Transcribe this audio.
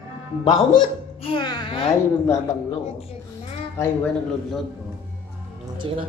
Baho mo! Ay, mabanglo. Oh. Ay, we, nagludlod. Oh. Sige na.